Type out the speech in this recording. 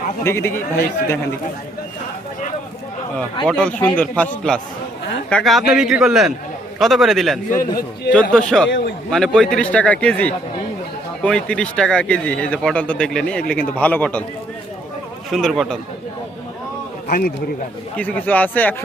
দেখি দেখি ভাই, একটু দেখেন দেখি। ও, পটল সুন্দর, ফার্স্ট ক্লাস। কাকা, আপনি বিক্রি করলেন, কত করে দিলেন? 1400, মানে 35 টাকা কেজি, 35 টাকা কেজি। এই যে পটল তো দেখলেনই, এগুলো কিন্তু ভালো পটল, সুন্দর পটল। আমি ধরে। কিছু কিছু আছে 100।